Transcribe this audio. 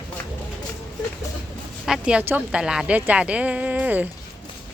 พาเที่ยวชมตลาดเด้อจ้าเด้อ